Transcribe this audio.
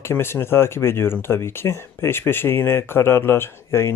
Mahkemesini takip ediyorum tabii ki. Peş peşe yine kararlar yayın.